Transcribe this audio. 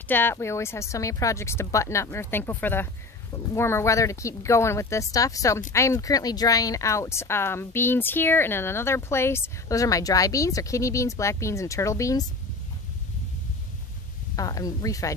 Up. We always have so many projects to button up, and we're thankful for the warmer weather to keep going with this stuff. So I am currently drying out beans here and in another place. Those are my dry beans. They're kidney beans, black beans, and turtle beans. And refried.